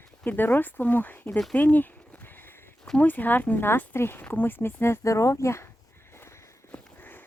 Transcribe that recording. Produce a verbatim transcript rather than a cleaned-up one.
І дорослому, і дитині. Комусь гарний настрій, комусь міцне здоров'я.